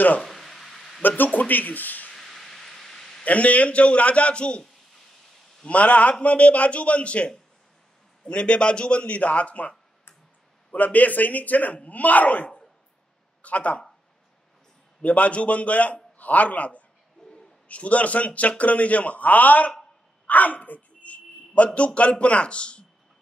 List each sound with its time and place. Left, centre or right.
0.3 s a sound: centre
1.0 s speech: left
2.1 s a sound: centre
3.3 s a man's voice: left
5.7 s a man's voice: left
8.3 s a man's voice: left
15.0 s a man's voice: left
17.2 s owl: centre
17.6 s a man's voice: left
20.2 s a sound: left
21.7 s a man's voice: left